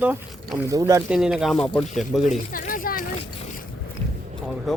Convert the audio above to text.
તો આમ તો ઉડાડતી નહીં ને કે આમાં પડશે બગડી. હવે.